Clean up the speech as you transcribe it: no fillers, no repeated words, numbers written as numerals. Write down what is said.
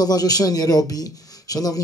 Stowarzyszenie robi, Szanowni